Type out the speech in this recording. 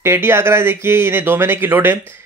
Teddy Agra है, देखिए इन्हें 2 महीने की लोड है।